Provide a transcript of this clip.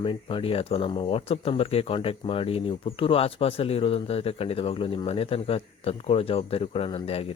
Comment ಮಾಡಿ ಅಥವಾ ನಮ್ಮ ವಾಟ್ಸಪ್ ನಂಬರ್ಗೆ ಕಾಂಟ್ಯಾಕ್ಟ್ ಮಾಡಿ. ನೀವು ಪುತ್ತೂರು ಆಸ್ಪಾಸಲ್ಲಿ ಇರೋದಂತಾದರೆ ಖಂಡಿತವಾಗ್ಲೂ ನಿಮ್ಮ ಮನೆ ತನಕ ತಂದ್ಕೊಳ್ಳೋ ಜವಾಬ್ದಾರಿ ಕೂಡ ನನ್ನದೇ ಆಗಿರುತ್ತೆ.